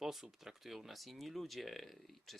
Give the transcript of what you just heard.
sposób traktują nas inni ludzie, czy